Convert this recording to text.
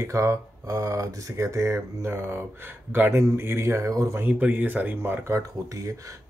का जिसे कहते हैं गार्डन एरिया है और वहीं पर ये सारी मारकाट होती है।